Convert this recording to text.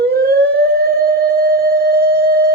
(no speech)